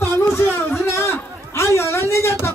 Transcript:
Tos lub sij hawm xwb na. Yog nej nyob tom.